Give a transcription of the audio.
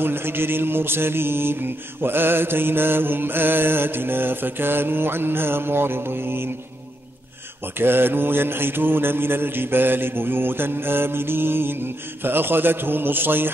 الحجر المرسلين وآتيناهم آياتنا فكانوا عنها معرضين. وكانوا ينحتون من الجبال بيوتا آمنين فأخذتهم الصيحة.